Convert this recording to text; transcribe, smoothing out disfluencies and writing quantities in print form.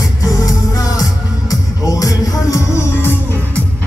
구나 오늘 하루.